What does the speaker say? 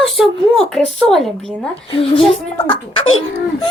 Все мокре, Соля, блін, а? Сейчас, минуту.